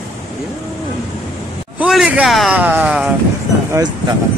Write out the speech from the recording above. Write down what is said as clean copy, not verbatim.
Ayun. Huli ka! Basta.